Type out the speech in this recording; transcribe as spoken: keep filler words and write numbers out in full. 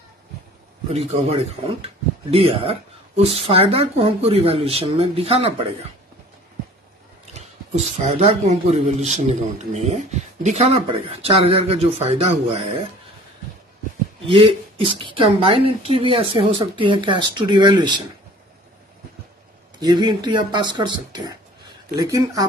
Recovered account D R, उस फायदा को हमको रिवैल्यूएशन में दिखाना पड़ेगा। उस फायदा को हमको रिवैल्यूएशन अकाउंट में दिखाना पड़ेगा। चार हजार का जो फायदा हुआ है, ये इसकी कंबाइंड एंट्री भी ऐसे हो सकती है cash to revaluation, ये भी एंट्री आप पास कर सकते हैं। लेकिन आप।